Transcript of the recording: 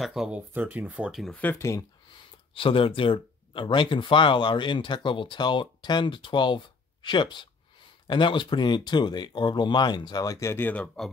Tech level 13 or 14 or 15. So their rank and file are in tech level 10 to 12 ships. And that was pretty neat too. The orbital mines. I like the idea of